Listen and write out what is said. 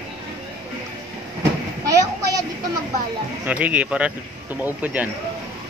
Kaya ko kaya dito magbalance. O sige, para tumaob ka dyan.